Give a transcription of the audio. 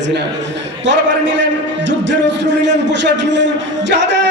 না। তরবারি নিলেন, যুদ্ধের অস্ত্র নিলেন, পোশাক নিলেন, জিহাদের।